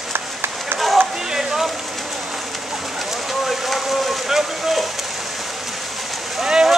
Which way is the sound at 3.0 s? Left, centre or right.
Centre.